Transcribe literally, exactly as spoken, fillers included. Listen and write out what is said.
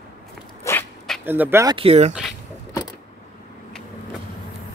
In the back here,